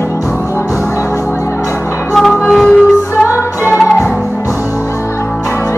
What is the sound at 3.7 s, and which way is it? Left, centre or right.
Music, centre.